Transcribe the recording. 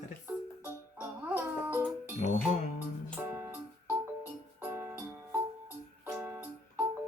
잘했어. 어허. 어허.